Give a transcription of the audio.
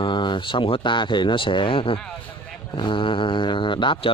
Sau 1 hecta thì nó sẽ đáp trở.